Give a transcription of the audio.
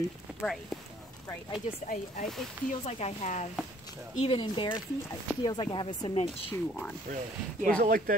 Right, right. It feels like I have, even in bare feet, it feels like I have a cement shoe on. Really? Yeah. Was it like that?